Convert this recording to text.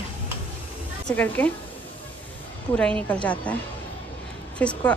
ऐसे करके पूरा ही निकल जाता है। फिर इसको।